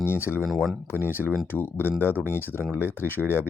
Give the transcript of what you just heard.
പൊന്നിയിൻ സെൽവൻ 1, പൊന്നിയിൻ സെൽവൻ 2, ബൃന്ദ തുടങ്ങിയ ചിത്രങ്ങളിലെ തൃഷയുടെ.